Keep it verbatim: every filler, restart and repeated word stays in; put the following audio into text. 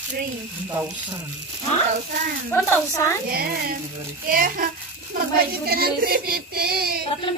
Three. one thousand. one thousand. one thousand? Yes. Kaya, mag-budget ka ng three fifty. Tatlong.